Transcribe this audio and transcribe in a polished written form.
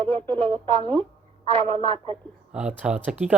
চলে গেছে, আমি আর আমার মা থাকি। আচ্ছা আচ্ছা, কি।